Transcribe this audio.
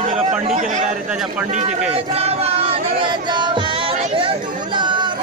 पंडित जी के गाड़ी जा पंडित जी के।